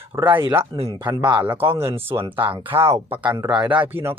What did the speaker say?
ไร่ละ 1,000 บาท แล้วก็เงินส่วนต่างข้าวประกันรายได้พี่น้อง